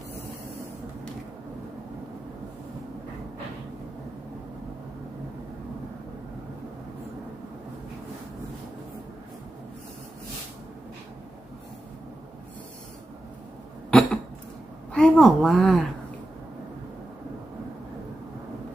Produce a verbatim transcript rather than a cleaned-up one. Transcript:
ไพ่บอกว่า